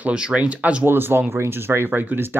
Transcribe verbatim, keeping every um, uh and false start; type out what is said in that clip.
Close range, as well as long range, was very, very good. His